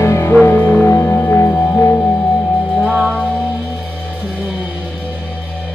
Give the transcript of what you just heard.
Is hidden.